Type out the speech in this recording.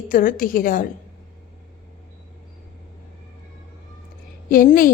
துரத்துகிறாள். என்னை.